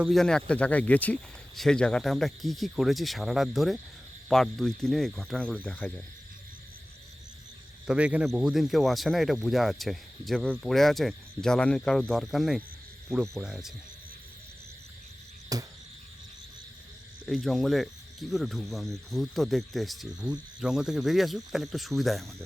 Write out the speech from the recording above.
অভিযানে একটা জায়গায় গেছি, সেই জায়গাটা আমরা কি কি করেছি সারা রাত ধরে পার্ট 2-3-এ এই ঘটনাগুলো দেখা যায়। তবে এখানে বহুদিন কেউ আসে না, এটা বোঝা যাচ্ছে। যেভাবে পড়ে আছে, জ্বালানির কারোর দরকার নেই, পুরো পড়ে আছে। এই জঙ্গলে কি করে ঢুকবো আমি? ভূত তো দেখতে এসেছি, ভূত জঙ্গল থেকে বেরিয়ে আসুক, তাহলে একটু সুবিধা হয় আমাদের।